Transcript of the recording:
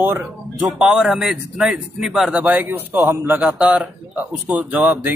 और जो पावर हमें जितनी बार दबाएगी उसको हम लगातार उसको जवाब देंगे।